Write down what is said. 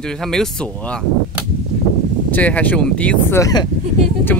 就是它没有锁啊。这还是我们第一次这么。